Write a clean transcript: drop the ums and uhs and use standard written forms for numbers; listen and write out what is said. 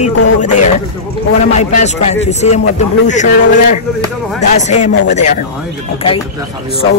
Over there, one of my best friends. You see him with the blue shirt over there? That's him over there. Okay? So.